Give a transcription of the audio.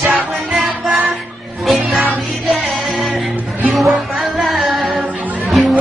Shout whenever, and I'll be there. You are my love. You.